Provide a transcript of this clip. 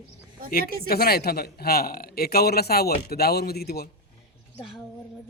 एक तसं नाही, थांब थांब. हा, एका ओव्हरला सहा बॉल, तर 10 ओव्हरमध्ये किती बॉल? 10 ओव्हरमध्ये.